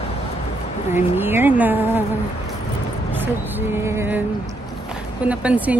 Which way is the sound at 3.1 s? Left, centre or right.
Right.